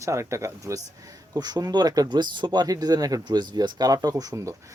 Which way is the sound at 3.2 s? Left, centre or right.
Right.